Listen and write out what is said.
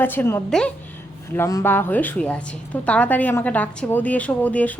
গাছের মধ্যে লম্বা হয়ে শুয়ে আছে। তো তাড়াতাড়ি আমাকে ডাকছে, বৌদি এসো, বৌদি এসো।